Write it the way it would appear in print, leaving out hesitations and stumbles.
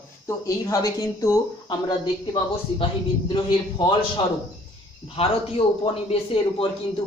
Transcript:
তো এইভাবে কিন্তু আমরা দেখতে পাবো সিপাহী বিদ্রোহের ফলস্বরূপ ভারতীয় উপনিবেশের উপর কিন্তু